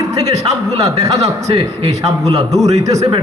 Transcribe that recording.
থেকে সাপগুলা দেখা যাচ্ছে, এই সাপগুলা দৌড়াইতেছে।